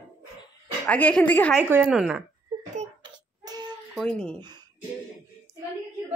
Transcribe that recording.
আগে এখান থেকে হাই কই আনো না, কই নি।